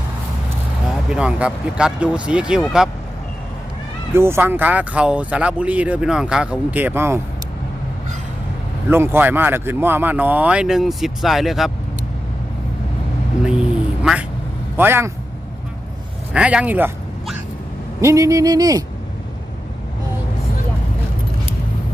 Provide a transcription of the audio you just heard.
พี่น้องครับพิกัดอยู่สีคิ้วครับ อยู่ฝั่งขาเข่าสระบุรีเด้อพี่น้องขาเข่ากรุงเทพเฮา ลงคอยมาแล้วขึ้นหม้อมาน้อยหนึ่งสิบสายเลยครับ นี่มาพอยัง หายังอีกเหรอ นี่นี่นี่นี่นี่ แดงเขียว